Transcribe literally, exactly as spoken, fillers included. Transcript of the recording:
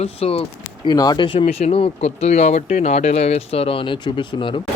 So ఈ నాటేసే machine కొత్తది కాబట్టి నాటు ఎలా వేస్తారో అనేది చూపిస్తున్నారు.